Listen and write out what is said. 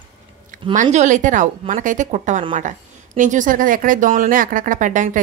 మంజోలు అయితే రావు, మనకైతే కుట్టవన్నమాట. నేను చూసారు కదా, ఎక్కడైతే దోమలున్నాయో అక్కడక్కడ పెట్టడానికి ట్రై.